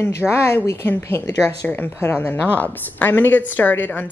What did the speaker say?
And dry, we can paint the dresser and put on the knobs. I'm gonna get started on